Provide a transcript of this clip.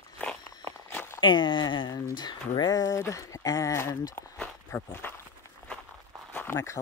And red and purple. My